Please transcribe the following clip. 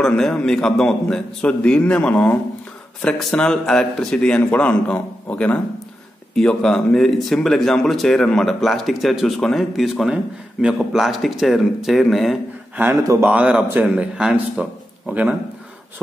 చూడండి, మీకు అర్థమవుతుంది. సో దీన్నే మనం ఫ్రిక్షనల్ ఎలక్ట్రిసిటీ అని కూడా అంటాం. ఓకేనా? ఈ యొక్క మీ simple example chair అనమాట. ప్లాస్టిక్ చైర్ తీసుకొని మీ యొక్క ప్లాస్టిక్ చైర్ని హ్యాండ్తో బాగా రబ్ చేయండి, హ్యాండ్స్తో. ఓకేనా?